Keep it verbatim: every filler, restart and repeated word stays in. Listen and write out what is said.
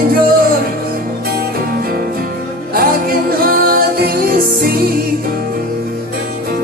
Drugs, I can hardly see.